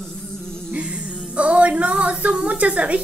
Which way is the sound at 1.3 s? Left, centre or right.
Right.